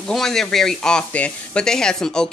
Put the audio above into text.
Going there very often, but they had some